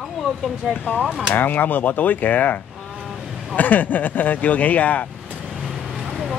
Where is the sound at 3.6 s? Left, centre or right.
Left.